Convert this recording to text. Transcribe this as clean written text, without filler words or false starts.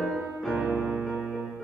(no speech)